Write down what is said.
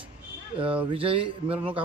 विजयी मिरवणूक.